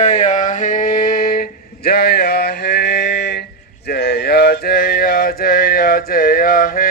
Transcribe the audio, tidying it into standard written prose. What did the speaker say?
హే జయ హే జయ జయ జయ జయ హే.